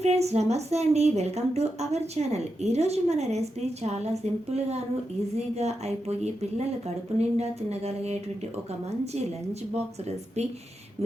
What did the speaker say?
Friends, నమస్తే అండి. Welcome to our channel. ఈరోజు మన రెసిపీ చాలా సింపుల్గాను ఈజీగా అయిపోయి పిల్లలు కడుపు నిండా తినగలిగేటువంటి ఒక మంచి lunch box recipe.